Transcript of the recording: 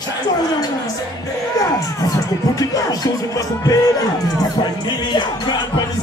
I put it on shoes in my baby. I find million grand.